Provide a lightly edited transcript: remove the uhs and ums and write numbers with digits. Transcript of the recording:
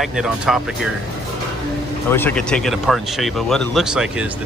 Magnet on top of here. I wish I could take it apart and show you, but what it looks like is the